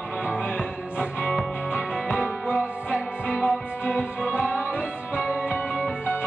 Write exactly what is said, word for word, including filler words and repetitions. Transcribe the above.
Of this. It was sexy monsters from outer space.